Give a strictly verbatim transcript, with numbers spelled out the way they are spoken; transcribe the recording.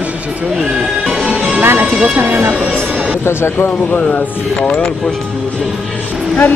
چطور می‌بینی؟ لعنتی گفتم یا نپرس. تشکر هم می‌کنم از آقایان پشت دوربین.